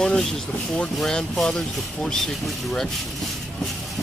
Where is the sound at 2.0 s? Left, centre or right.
Centre.